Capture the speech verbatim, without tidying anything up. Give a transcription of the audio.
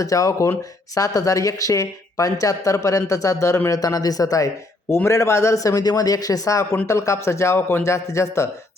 आवक होऊन सात हजार एकशे पंच्याहत्तरपर्यंतचा दर मिळताना दिसत आहे. उमरेड बाजार समितीमध्ये एकशे सहा क्विंटल कापसाची आवक होऊन जास्तीत जास्त.